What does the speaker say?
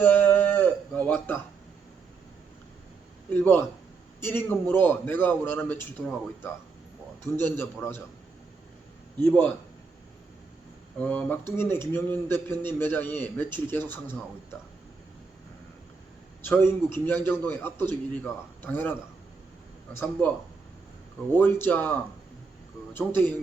왔다. 1번 1인 근무로 내가 원하는 매출이 돌아가고 있다. 뭐 둔전점 보라점. 2번 막둥이네 김영윤 대표님 매장이 매출이 계속 상승하고 있다. 처인구 김양정동의 압도적 1위가 당연하다. 3번 5일장 종택이.